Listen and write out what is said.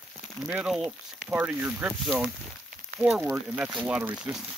middle part of your grip zone forward, and that's a lot of resistance.